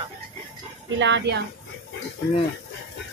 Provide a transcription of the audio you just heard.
हिला दिया। इसमें।